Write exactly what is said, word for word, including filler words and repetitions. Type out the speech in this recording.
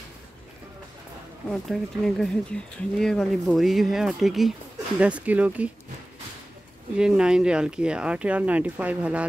आटा कितने का है जी? ये वाली बोरी जो है आटे की दस किलो की, ये नाइन रियाल की है, आठ रियाल नाइन्टी फाइव हलाल।